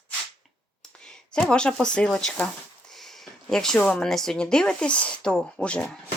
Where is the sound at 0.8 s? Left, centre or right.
Centre.